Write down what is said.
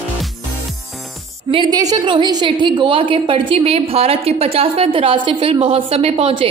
निर्देशक रोहित शेट्टी गोवा के पणजी में भारत के 50वें अंतर्राष्ट्रीय फिल्म महोत्सव में पहुंचे।